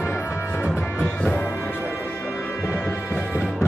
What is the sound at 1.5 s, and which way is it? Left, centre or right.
Music, left.